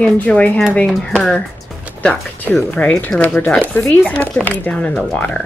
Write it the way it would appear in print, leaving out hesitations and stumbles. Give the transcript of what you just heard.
Enjoy having her duck too, right? Her rubber duck. So these have to be down in the water.